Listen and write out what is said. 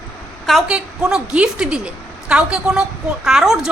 কাউকে কোনো গিফট দিলে, কাউকে কোনো কারোর।